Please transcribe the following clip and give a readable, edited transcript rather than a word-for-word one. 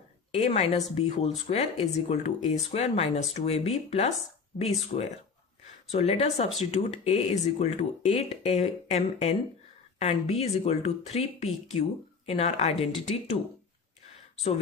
A minus B whole square is equal to A square minus 2ab plus B square. So let us substitute A is equal to 8mn and B is equal to 3pq in our identity 2. So